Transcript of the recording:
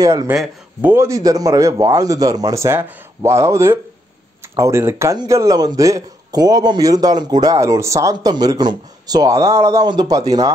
உண்மையாலுமே போதி தர்மரவே வாழ்ந்துருந்தார் மனுஷன். அதாவது அவருடைய கண்களில் வந்து கோபம் இருந்தாலும் கூட அதில் ஒரு சாந்தம் இருக்கணும். ஸோ அதனால தான் வந்து பார்த்தீங்கன்னா